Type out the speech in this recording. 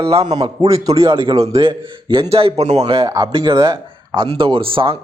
எல்லாம் நம்ம கூலி தொழிலாளிகள் வந்து என்ஜாய் பண்ணுவாங்க அப்படிங்கிறத அந்த ஒரு சாங்.